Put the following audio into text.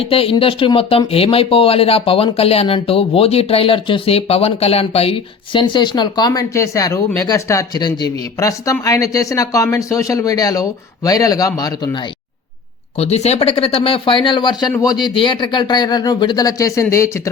అయితే ఇండస్ట్రీ మొత్తం ఏమైపోవాలిరా పవన్ కళ్యాణ్ అంటూ ఓజీ ట్రైలర్ చూసి పవన్ కళ్యాణ్ పై సెన్సేషనల్ కామెంట్ చేశారు మెగాస్టార్ చిరంజీవి. ప్రస్తుతం ఆయన చేసిన కామెంట్ సోషల్ మీడియాలో వైరల్ గా మారుతున్నాయి. కొద్దిసేపటి క్రితమే final version OG theatrical ట్రైలర్ను విడుదల చేసింది చిత్ర.